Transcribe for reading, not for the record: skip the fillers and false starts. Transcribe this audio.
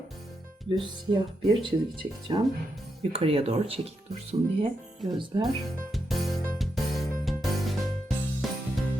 Düz siyah bir çizgi çekeceğim. Yukarıya doğru çekik dursun diye gözler.